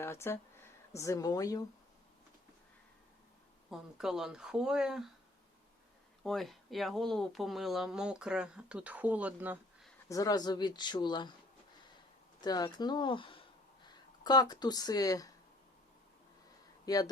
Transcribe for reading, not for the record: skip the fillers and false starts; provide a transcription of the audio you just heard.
А це зимою. Он каланхоє. Ой, я голову помила, мокра, тут холодно, зразу відчула. Так, ну, кактуси. Я